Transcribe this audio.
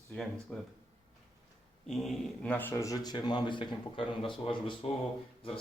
Z ziemi, z gleby. I nasze życie ma być takim pokarmem dla słowa, żeby słowo wzrastało.